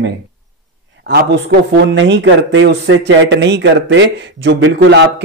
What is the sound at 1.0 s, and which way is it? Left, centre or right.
Speech, right.